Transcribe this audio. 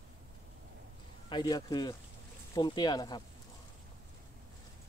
ไอเดียคือ พุ่มเตี้ยนะครับ